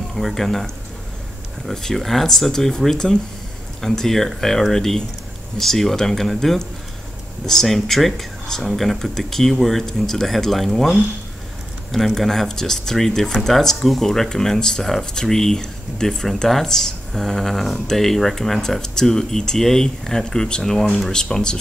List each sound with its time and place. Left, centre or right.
0.1 s speech: centre
1.7 s speech: centre